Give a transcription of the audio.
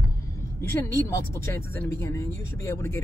You shouldn't need multiple chances in the beginning. You should be able to get